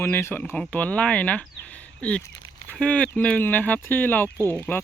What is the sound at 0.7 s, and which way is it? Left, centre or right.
Speech, left.